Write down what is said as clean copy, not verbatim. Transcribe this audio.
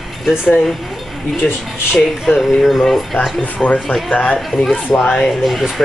This thing, you just shake the Wii remote back and forth like that, and you can fly, and then you just